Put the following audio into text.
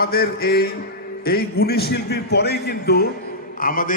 আমাদের এই গুণী শিল্পীর পরেই কিন্তু আমাদের।